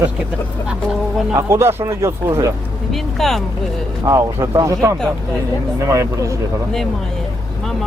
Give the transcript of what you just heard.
Бо вона А куда ж он идет служить? Він там. А, уже там? Вже там, так? Немає бронежилета, так? Немає. Мама.